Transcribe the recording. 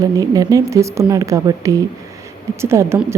నిర్ణయం తీసుకున్నాడు కాబట్టి నిశ్చితార్థం.